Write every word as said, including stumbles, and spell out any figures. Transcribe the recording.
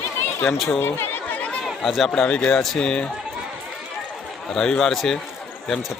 કેમ છો? આજે આપણે આવી ગયા છીએ, રવિવાર છે, તેમ છતાં.